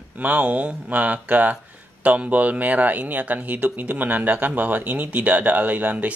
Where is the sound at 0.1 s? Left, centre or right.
Right.